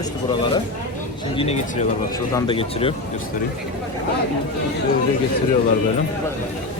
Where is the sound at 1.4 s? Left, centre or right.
Centre.